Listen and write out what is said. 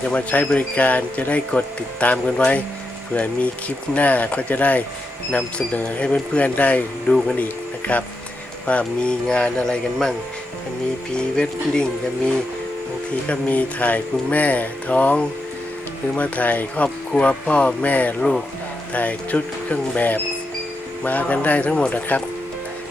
จะมาใช้บริการจะได้กดติดตามกันไว้เผื่อมีคลิปหน้าก็จะได้นำเสนอให้เพื่อนๆได้ดูกันอีกนะครับ ว่ามีงานอะไรกันมั่งจะมีพรีเวดดิ้งจะมีบางทีก็มีถ่ายคุณแม่ท้อง หรือมาถ่ายครอบครัวพ่อแม่ลูกถ่ายชุดเครื่องแบบ มากันได้ทั้งหมดนะครับ